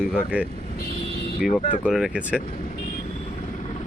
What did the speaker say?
দুই ভাগে বিভক্ত করে রেখেছে।